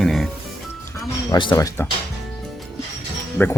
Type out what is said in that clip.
네. 맛있다, 맛있다. 매콤.